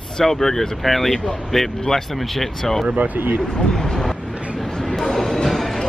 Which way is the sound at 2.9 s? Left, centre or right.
Right.